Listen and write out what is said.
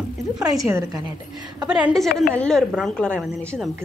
ഇത് ഫ്രൈ ചെയ്തെടുക്കാനായിട്ട്. അപ്പോൾ രണ്ട് സൈഡും നല്ലൊരു ബ്രൗൺ കളറായി വന്നതിന് ശേഷം നമുക്ക്